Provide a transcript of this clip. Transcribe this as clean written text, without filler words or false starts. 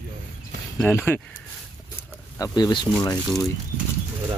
Nah, tapi wis mulai kuwi.